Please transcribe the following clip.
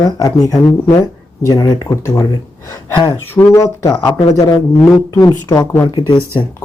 আপনি এখানে জেনারেট করতে পারবেন। হ্যাঁ, শুরুয়াতটা আপনারা যারা নতুন স্টক মার্কেটে এসছেন,